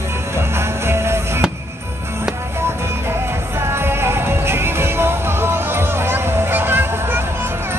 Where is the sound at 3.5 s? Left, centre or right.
Right.